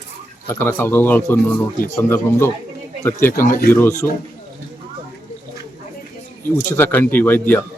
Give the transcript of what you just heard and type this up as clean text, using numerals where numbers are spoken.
రకరకాల రోగాలతో ఉన్నటువంటి సందర్భంలో ప్రత్యేకంగా ఈరోజు ఈ ఉచిత కంటి వైద్య.